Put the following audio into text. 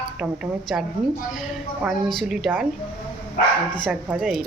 টমেটোমের চাটনি, পাঁচমিশালি ডাল, মেথি শাক ভাজা, এই।